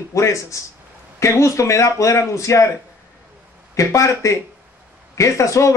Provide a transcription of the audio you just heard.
Impurezas. Qué gusto me da poder anunciar que estas obras.